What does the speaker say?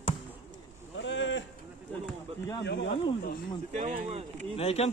Lekin.